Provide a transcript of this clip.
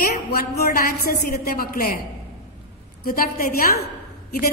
One word answers ಇರುತ್ತೆ ಮಕ್ಕಳೇ, ಗೊತ್ತಾಗ್ತಾ ಇದೆಯಾ? ಇದನ್ನ.